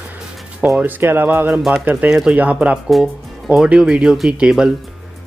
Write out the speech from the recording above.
और इसके अलावा अगर हम बात करते हैं तो यहाँ पर आपको ऑडियो वीडियो की केबल।